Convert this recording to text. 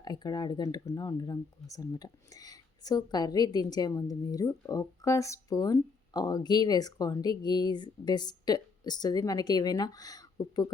ఎక్కడ అడుగంటకుండా ఉండడం కోసం అనమాట. సో కర్రీ దించే ముందు మీరు ఒక స్పూన్ గీ వేసుకోండి. గీ బెస్ట్ వస్తుంది. మనకి ఏమైనా ఉప్పు.